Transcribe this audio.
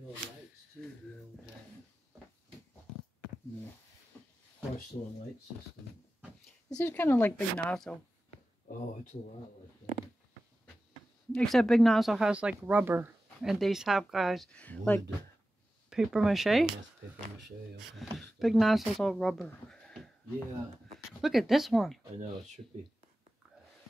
Lights too, the old porcelain light system. This is kind of like Big Nozzle. Oh, it's a lot like that. Except Big Nozzle has like rubber, and these have guys like paper mache. Oh, that's paper mache. Okay. Big Nozzle's all rubber. Yeah. Look at this one. I know, it's trippy.